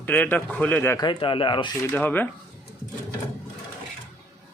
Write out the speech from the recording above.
ট্রেটা খুলে দেখাই, তাহলে আরও সুবিধা হবে।